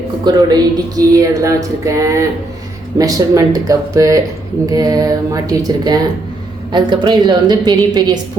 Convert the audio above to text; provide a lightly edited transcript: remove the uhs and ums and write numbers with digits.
குக்கரோட இடுக்கி அதெல்லாம் வச்சுருக்கேன். Measurement cup இங்கே மாட்டி வச்சுருக்கேன். அதுக்கப்புறம் இதில் வந்து பெரிய பெரிய ஸ்பூன்.